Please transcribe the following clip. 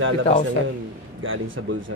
Lalabas lang yun galing sa bulsa.